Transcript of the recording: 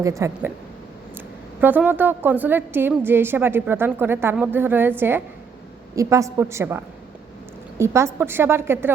থাকবেন। প্রথমত consulate team যে সেবাটি প্রদান করে তার মধ্যে রয়েছে ই-পাসপোর্ট সেবা। ই-পাসপোর্ট সেবার ক্ষেত্রে।